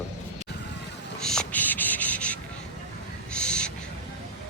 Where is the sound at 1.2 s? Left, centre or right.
Centre.